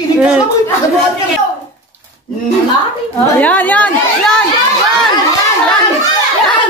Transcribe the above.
Yan, yan, yan, yan, yan, yan.